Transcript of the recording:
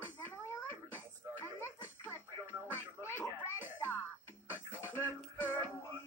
Is Emily Elizabeth, and this is Clifford, my big red dog. Clifford.